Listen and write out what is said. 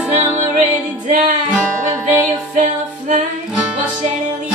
I'm already died. Whether you fell or fly, well,